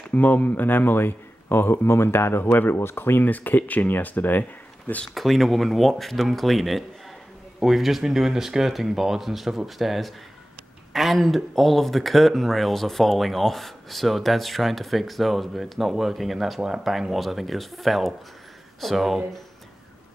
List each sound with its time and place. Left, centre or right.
0.1 s speech: left
5.1 s speech: centre